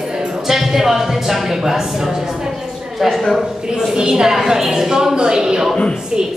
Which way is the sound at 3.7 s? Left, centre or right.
Right.